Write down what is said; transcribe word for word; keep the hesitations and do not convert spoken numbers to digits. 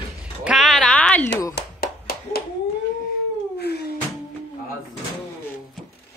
Caralho! Uhul! Arrasou!